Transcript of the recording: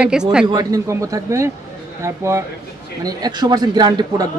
Body whitening combo থাকবে, তারপর মানে 100% গ্যারান্টি প্রোডাক্ট।